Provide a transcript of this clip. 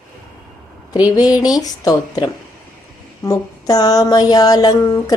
त्रिवेणी स्तोत्रम्। मुक्तामयालङ्कृ।